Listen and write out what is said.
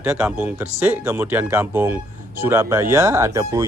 Ada Kampung Gresik, kemudian Kampung Surabaya, ada Bu.